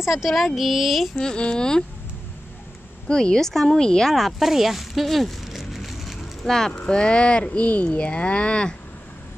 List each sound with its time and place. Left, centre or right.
0.0 s speech: centre
0.6 s a sound: centre
1.1 s speech: centre
3.1 s speech: centre
4.1 s a sound: centre
6.5 s speech: centre